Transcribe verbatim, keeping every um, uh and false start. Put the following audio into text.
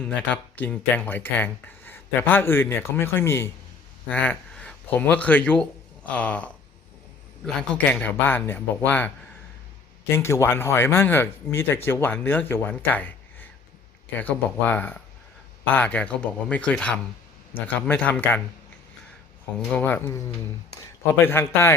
นะครับ กินแกงหอยแครงแต่ภาคอื่นเนี่ยเขาไม่ค่อยมี นะฮะผมก็เคยยุ ร้านข้าวแกงแถวบ้านเนี่ยบอกว่า แกงเขียวหวานหอยมั่งเหอะมีแต่เขียวหวานเนื้อเขียวหวานไก่ แกก็บอกว่า ป้าแกก็บอกว่าไม่เคยทำนะครับ ไม่ทำกัน ผมก็ว่า อืม พอไปทางใต้